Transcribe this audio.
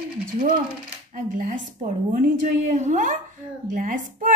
જો, આ ગ્લાસ પડવો નહીં જોઈએ. હા, ગ્લાસ.